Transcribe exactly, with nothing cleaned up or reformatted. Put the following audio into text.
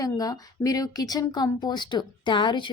విధంగా మీరు kitchen compost తయారు.